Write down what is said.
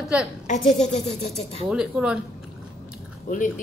Uli ko ron. Uli.